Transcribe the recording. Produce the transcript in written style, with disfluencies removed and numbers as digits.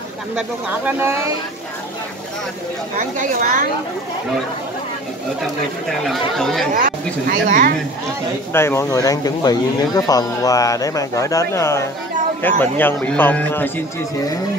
Cầm bịch bột ngọt lên đi. Ăn chay vào ăn. Rồi ở trong đây chúng ta làm trật tự nha. Cái sự trách nhiệm ha. Đây mọi người đang chuẩn bị những cái phần quà để mà gửi đến các bệnh nhân bị phong. Thầy xin chia sẻ.